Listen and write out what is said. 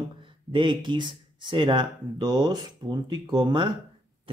De x será 2 punto y coma.